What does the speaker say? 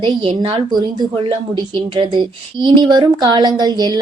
என்னால் புரிந்து கொள்ள முடிகின்றது. இனி வரும் காலங்கள்.